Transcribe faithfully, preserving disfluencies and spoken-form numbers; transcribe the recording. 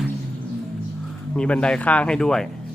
มีบันไดข้างให้ด้วย